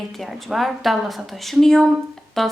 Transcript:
İhtiyacı var. Dallas'a taşınıyor.